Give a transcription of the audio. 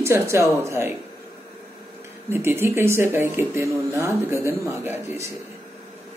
ચર્ચાઓ થાય ને તેથી કહી શકાય કે તેનો નાદ ગગનમાં ગાજે છે.